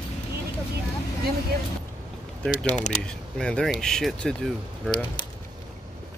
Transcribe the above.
There don't be, man, there ain't shit to do, bruh.